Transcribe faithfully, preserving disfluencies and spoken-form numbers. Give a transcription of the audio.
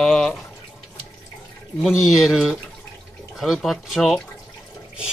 ムニエル、カルパッチョ。